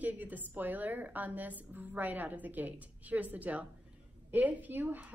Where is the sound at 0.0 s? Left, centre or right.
Right.